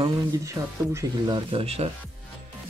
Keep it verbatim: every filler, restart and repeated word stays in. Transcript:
Kanalın gidişatı bu şekilde arkadaşlar.